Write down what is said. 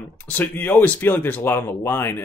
So you always feel like there's a lot on the line.